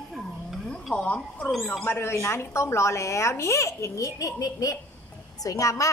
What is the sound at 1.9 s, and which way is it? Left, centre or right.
A woman's voice, left.